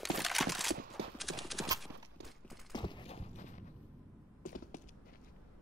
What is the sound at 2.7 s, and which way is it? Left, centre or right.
Clip-clop, centre.